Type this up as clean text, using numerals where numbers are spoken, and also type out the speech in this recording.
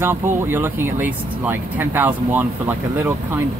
Example, you're looking at least like 10,000 won for like a little kind of